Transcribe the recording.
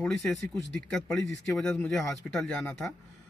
थोड़ी सी ऐसी कुछ दिक्कत पड़ी जिसकी वजह से मुझे हॉस्पिटल जाना था।